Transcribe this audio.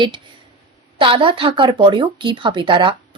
gate তালা থাকার পরেও কিভাবে তারা